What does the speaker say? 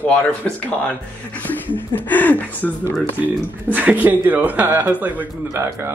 Water was gone. This is the routine. I can't get over. I was like looking in the background.